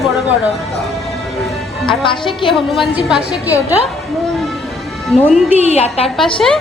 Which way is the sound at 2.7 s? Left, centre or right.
Centre.